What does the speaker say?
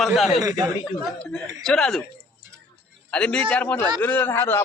શું રાજુ, અરે બીજી 4-5 લાખ સારું.